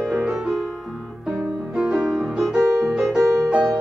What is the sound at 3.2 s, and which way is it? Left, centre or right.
Music, right.